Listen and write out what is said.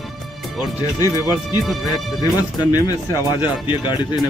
और जैसे ही रिवर्स की तो रिवर्स करने में इससे आवाज़ें आती है गाड़ी से। इन्हें।